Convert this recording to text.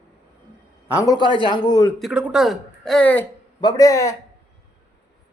आंघोळ करायची आंघोळ. तिकडे कुठं? ए बाबडे.